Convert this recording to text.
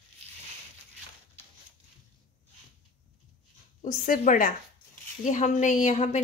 उससे बड़ा ये हमने यहाँ पे।